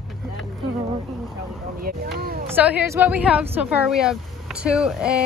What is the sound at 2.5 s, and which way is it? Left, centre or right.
Speech, centre.